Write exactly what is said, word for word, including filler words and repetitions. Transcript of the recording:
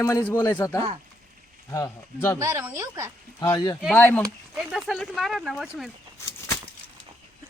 मनीच बोलायचं आता. हा हा, जा. बरं, मग येऊ का? हा, ये. बाय मग. एकदा सल्यूट मारा ना वॉचमॅन.